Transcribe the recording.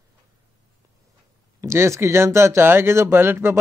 देश की जनता चाहेगी तो बैलेट पेपर।